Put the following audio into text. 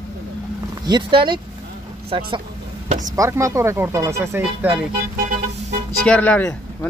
7 talik 80 Spark motor ekan, o'rtoqlar, 87 talik. Ichkarilari.